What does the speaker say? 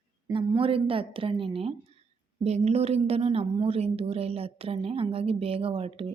ನಮ್ಮೂರಿಂದ ಹತ್ರನೇ, ಬೆಂಗಳೂರಿಂದನೂ ನಮ್ಮೂರೇನು ದೂರ ಇಲ್ಲ, ಹತ್ರನೇ. ಹಂಗಾಗಿ ಬೇಗ ಹೊರಟ್ವಿ.